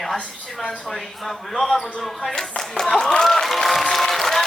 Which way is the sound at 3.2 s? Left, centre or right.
Centre.